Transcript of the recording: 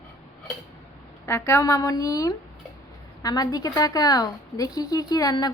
তাকাও মামনি, আমার দিকে তাকাও, দেখি কি কি রান্না।